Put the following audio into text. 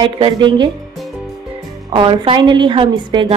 Add कर देंगे और फाइनली हम इस पे।